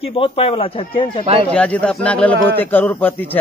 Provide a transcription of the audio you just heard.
की बहुत पाइ वाला छथि, केहन छथि? मुखिया जी तऽ अपना के लेल बहुते करोड़पति।